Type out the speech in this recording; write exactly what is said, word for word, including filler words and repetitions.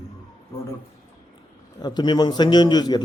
Product. तुम्ही मग संजीवन ज्यूस घेतला.